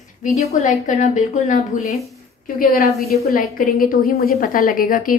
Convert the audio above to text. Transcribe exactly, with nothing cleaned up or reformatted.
Video को like करना बिल्कुल ना भूलें, क्योंकि अगर आप वीडियो को लाइक करेंगे तो ही मुझे पता लगेगा कि।